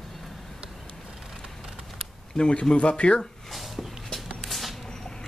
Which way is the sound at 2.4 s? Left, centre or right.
Left.